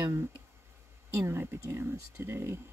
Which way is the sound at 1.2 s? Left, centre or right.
Right.